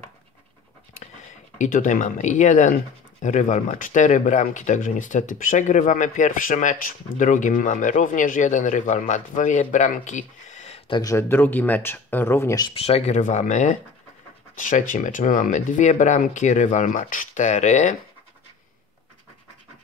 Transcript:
I tutaj mamy 1, rywal ma 4 bramki, także niestety przegrywamy pierwszy mecz. Drugim mamy również 1, rywal ma 2 bramki, także drugi mecz również przegrywamy. Trzeci mecz, my mamy 2 bramki, rywal ma 4.